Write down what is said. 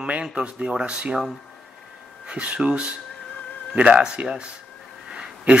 Momentos de oración. Jesús, gracias.